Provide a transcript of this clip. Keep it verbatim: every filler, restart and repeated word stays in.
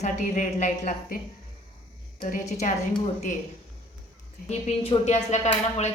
साठी red light लागते. तर याची चार्जिंग होते. ही पिन छोटी असल्या कारणामुळे.